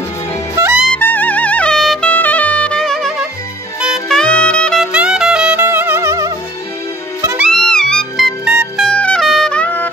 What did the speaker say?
(no speech)